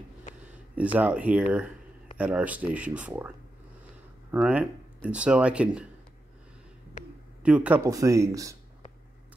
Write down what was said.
Is out here at our station 4. All right, and so I can do a couple things.